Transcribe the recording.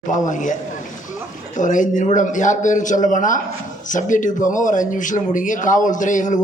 பாவம் இங்கே ஒரு 5 நிமிடம் யார் பேரும் சொல்ல வேணாம், சப்ஜெக்ட்டுக்கு போங்க. ஒரு 5 நிமிஷத்தில் முடிங்க. காவல்துறை எங்களுக்கு.